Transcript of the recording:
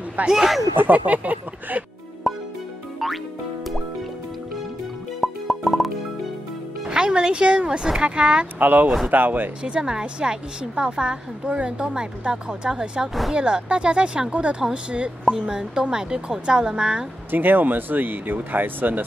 礼拜。 Hi Malaysian，我是卡卡。 Hello，我是大卫。随着马来西亚疫情爆发，很多人都买不到口罩和消毒液了。大家在抢购的同时，你们都买对口罩了吗？今天我们是以留台生的。